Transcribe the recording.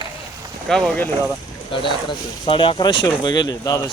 काय भाव गेले दादा? 1150. 1150 रुपये गेले दादा.